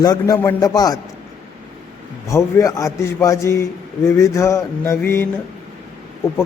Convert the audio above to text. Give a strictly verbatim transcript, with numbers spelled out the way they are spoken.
लग्न मंडपात भव्य आतिषबाजी, विविध नवीन उप.